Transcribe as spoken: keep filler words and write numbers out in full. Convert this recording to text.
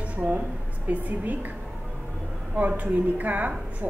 From specific or to incur for.